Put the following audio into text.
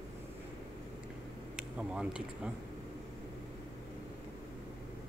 Am antică.